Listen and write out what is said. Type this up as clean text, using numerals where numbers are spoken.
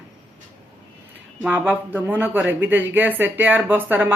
মা বাপ তো মনে করে বিদেশ গেছে টেয়ার বস্তার।